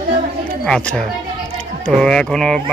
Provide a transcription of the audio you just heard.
আচ্ছা, তো এখনো।